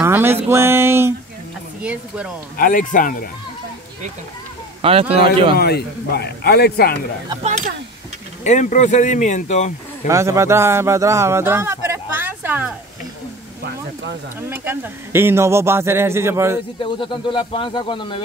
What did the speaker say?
Mames, güey. Así es, güero. Alexandra. Ah, esto no aquí va. Vaya. Alexandra. La panza. En procedimiento. Hágase para atrás, para atrás, para atrás. No, pero es panza. Panza, panza. A mí me encanta. Y no vos vas a hacer ejercicio por... Si te gusta tanto la panza cuando me